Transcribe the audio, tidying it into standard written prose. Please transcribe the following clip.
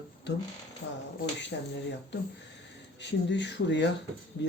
O işlemleri yaptım. Şimdi şuraya bir